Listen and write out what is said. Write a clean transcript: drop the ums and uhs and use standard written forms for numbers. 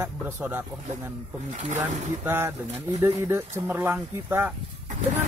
Bersodakoh dengan pemikiran kita, dengan ide-ide cemerlang kita, dengan